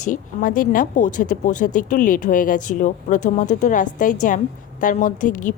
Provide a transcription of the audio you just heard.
আমাদের না পৌঁছাতে পৌঁছাতে একটু লেট হয়ে গেছিলো। প্রথমত তো রাস্তায় জ্যাম, তার মধ্যে গিফট।